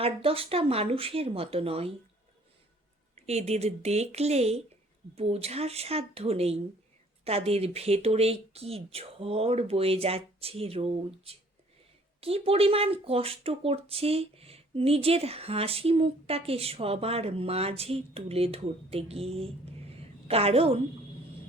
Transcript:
8-10টা মানুষের মতো নয়। এদের দেখলে বোঝার সাধ্য নেই তাদের ভেতরে কি ঝড় বয়ে যাচ্ছে রোজ, কি পরিমাণ কষ্ট করছে নিজের হাসি মুখটাকে সবার মাঝে তুলে ধরতে গিয়ে। কারণ।